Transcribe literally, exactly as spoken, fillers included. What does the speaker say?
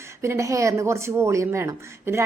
പിന്നെ എന്റെ ഹെയറിന് കുറച്ച് വോളിയം വേണം. പിന്നെ.